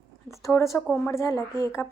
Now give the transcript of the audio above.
थोडंसं कोमट झालं की एका.